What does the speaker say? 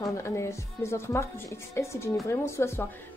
أنا في les autres marques du XS تجيني vraiment سوا سوا.